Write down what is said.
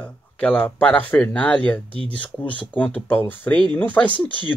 Aquela parafernália de discurso contra o Paulo Freire não faz sentido.